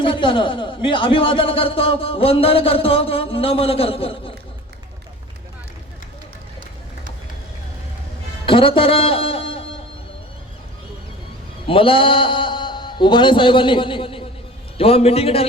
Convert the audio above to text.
निमित्तानं मी अभिवादन करतो, वंदन करतो, नमन करतो. खर तर मला उबाळे साहेबांनी जेव्हा मीटिंग ठरली.